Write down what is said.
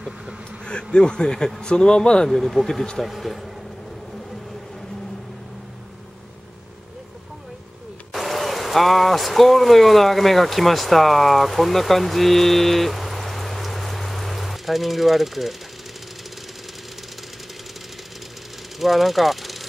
でもね、そのまんまなんだよね、ボケてきたって。あー、スコールのような雨が来ました。こんな感じ。タイミング悪く。うわ、なんか。